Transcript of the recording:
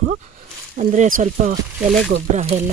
ಅಂದರೆ ಸ್ವಲ್ಪ ಎಲೆ ಗೊಬ್ಬರ ಎಲ್ಲ.